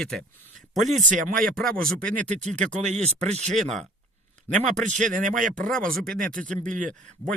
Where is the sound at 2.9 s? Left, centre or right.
Right.